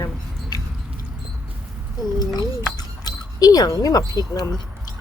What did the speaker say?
อีหยังมีหมักพริกนำ